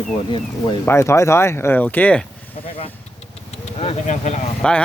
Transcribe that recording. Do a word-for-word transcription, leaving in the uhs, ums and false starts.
ปวดเนี่ยอวย ไปถอยถอยเออโอเค ไป